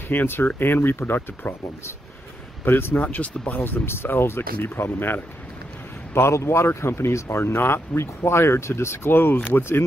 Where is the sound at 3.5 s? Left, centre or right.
Left.